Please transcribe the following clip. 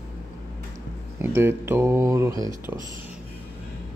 De todos estos.